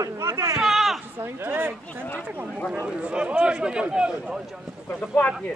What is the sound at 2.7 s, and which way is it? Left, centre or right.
A man's voice, centre.